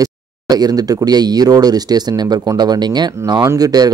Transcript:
இருந்துட்டு கூடிய Erode registration number கொண்ட வண்டிங்க. 4 டயர்.